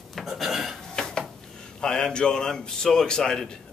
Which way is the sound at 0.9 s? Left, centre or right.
Centre.